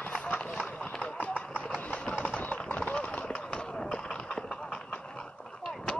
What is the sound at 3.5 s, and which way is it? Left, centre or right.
Run, centre.